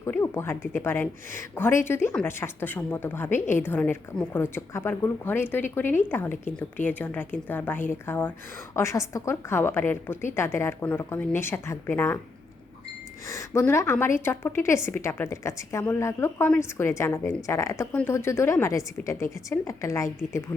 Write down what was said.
করে উপহার দিতে পারেন। ঘরে যদি আমরা স্বাস্থ্যসম্মতভাবে এই ধরনের মুখরোচক খাবারগুলো ঘরেই তৈরি করে নিই, তাহলে কিন্তু প্রিয়জনরা কিন্তু আর বাহিরে খাওয়ার অস্বাস্থ্যকর খাবারের প্রতি তাদের আর কোনো রকমের নেশা থাকবে না। বন্ধুরা, আমার এই চটপটি রেসিপিটা আপনাদের কাছে কেমন লাগলো কমেন্টস করে জানাবেন। যারা এতক্ষণ ধৈর্য ধরে আমার রেসিপিটা দেখেছেন, একটা লাইক দিতে ভুল